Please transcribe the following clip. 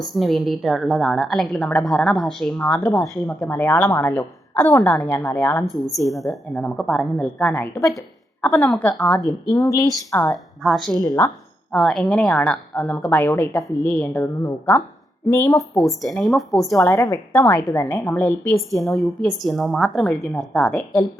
പോസ്റ്റിന് വേണ്ടിയിട്ടുള്ളതാണ്, അല്ലെങ്കിൽ നമ്മുടെ ഭരണഭാഷയും മാതൃഭാഷയും ഒക്കെ മലയാളമാണല്ലോ, അതുകൊണ്ടാണ് ഞാൻ മലയാളം ചൂസ് ചെയ്യുന്നത് എന്ന് നമുക്ക് പറഞ്ഞു നിൽക്കാനായിട്ട് പറ്റും. അപ്പം നമുക്ക് ആദ്യം ഇംഗ്ലീഷ് ഭാഷയിലുള്ള എങ്ങനെയാണ് നമുക്ക് ബയോഡേറ്റ ഫില്ല് ചെയ്യേണ്ടതെന്ന് നോക്കാം. Name of post വളരെ വ്യക്തമായിട്ട് തന്നെ നമ്മൾ LPST എന്നോ UPST എന്നോ മാത്രം എഴുതി നിർത്താതെ.